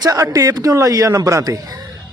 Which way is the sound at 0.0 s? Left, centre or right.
Right.